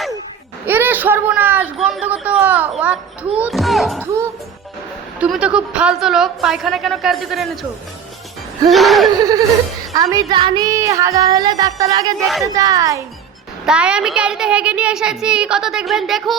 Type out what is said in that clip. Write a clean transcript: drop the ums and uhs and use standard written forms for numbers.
এরে সর্বনাশ, গন্ধ কত! ওয়াক, থু থু থু। তুমি তো খুব ফালতু লোক, পায়খানা কেন ক্যারিতে করে এনেছো? আমি জানি হাগা হলে ডাক্তার আগে দেখতে চাই, তাই আমি ক্যারিতে হেগে নিয়ে এসেছি। কত দেখবেন দেখুন।